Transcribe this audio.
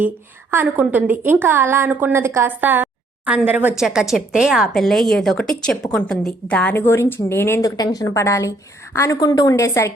అనుకుంటుంది. ఇంకా అలా అనుకున్నది కాస్త అందరూ వచ్చాక చెప్తే ఆ పిల్లే ఏదో ఒకటి చెప్పుకుంటుంది, దాని గురించి నేనెందుకు టెన్షన్ పడాలి అనుకుంటూ ఉండేసరికి.